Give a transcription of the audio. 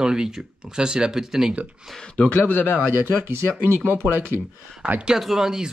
Dans le véhicule. Donc ça, c'est la petite anecdote. Donc là, vous avez un radiateur qui sert uniquement pour la clim. À 90